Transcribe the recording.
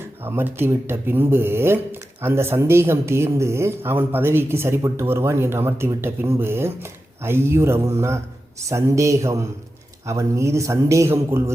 அமர்த்திவிட்ட பின்பு அந்த சந்தேகம் தீர்ந்து அவன் பதவிக்கு சரிப்பட்டு வருவான் என்று அமர்த்திவிட்ட பின்பு ஐயுறவும்னா சந்தேகம், அவன் மீது சந்தேகம் கொள்வது.